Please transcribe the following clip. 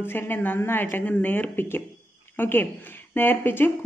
ഓക്സൈഡിനെ നന്നായിട്ടങ്ങ് നേർപ്പിക്കും. Okay, നേർപ്പിച്ച്.